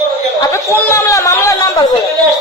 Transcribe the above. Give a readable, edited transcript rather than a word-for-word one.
আপনি কোন মামলার নাম্বার বলেন।